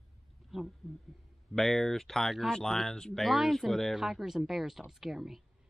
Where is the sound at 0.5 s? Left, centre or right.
Centre.